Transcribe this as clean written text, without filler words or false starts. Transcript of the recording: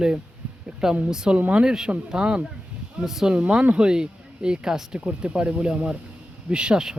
একটা মুসলমানের সন্তান মুসলমান হয়ে এই কাজটি করতে পারে বলে আমার বিশ্বাস হয়।